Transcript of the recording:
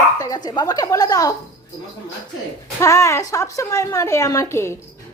গেছে, বাবাকে বলে দাও। তোমাকে মারছে? হ্যাঁ, সব সময় মারে আমাকে।